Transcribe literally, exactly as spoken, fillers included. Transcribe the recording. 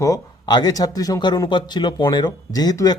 আগে ছাত্রী সংখ্যার অনুপাত ছিল পনেরো, যেহেতু।